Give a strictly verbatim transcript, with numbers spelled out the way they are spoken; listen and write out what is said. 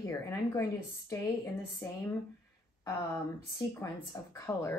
Here, and I'm going to stay in the same um, sequence of color.